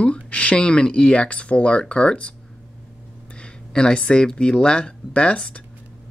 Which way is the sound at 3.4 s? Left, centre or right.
Left.